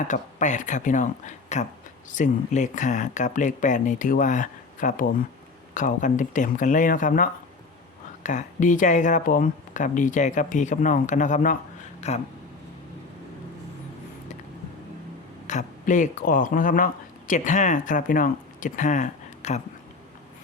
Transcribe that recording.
กับ 8 ครับพี่น้องครับ ซึ่งเลข5กับเลข8นี่ถือว่าครับผมเข้ากันเต็มๆกันเลยเนาะครับเนาะ ก็ดีใจครับผมครับดีใจกับพี่กับน้องกันเนาะครับเนาะครับ ครับเลขออกนะครับเนาะ75ครับพี่น้อง75ครับ